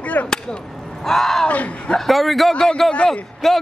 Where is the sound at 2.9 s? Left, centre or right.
Left.